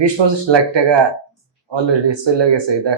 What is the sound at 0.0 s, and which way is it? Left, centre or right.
Speech, right.